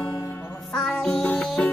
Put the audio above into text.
Usolli.